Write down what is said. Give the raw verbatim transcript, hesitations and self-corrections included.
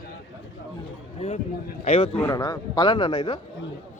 ಐವತ್ಮೂರಣ್ಣ. ಫಲನಣ್ಣ ಇದು?